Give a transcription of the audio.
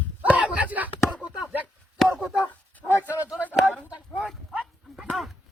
এই, আমি খাইছি না। তোর কথা, তোর কথা। এই, এই, এই।